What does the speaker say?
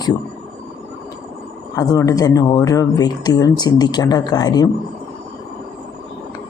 അതുകൊണ്ട് തന്നെ ഓരോ വ്യക്തികളും ചിന്തിക്കേണ്ട കാര്യം.